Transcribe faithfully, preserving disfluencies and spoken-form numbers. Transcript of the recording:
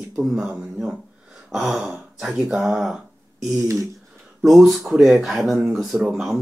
기쁜 마음은요. 아, 자기가 이 로스쿨에 가는 것으로 마음